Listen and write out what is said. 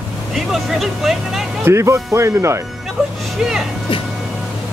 Devo's really playing tonight? No. Devo's playing tonight. No shit.